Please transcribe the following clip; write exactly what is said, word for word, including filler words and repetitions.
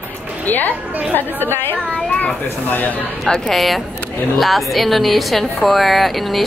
Yeah? Sate Senayan? Sate Senayan. Okay. Last Indonesian for Indonesian.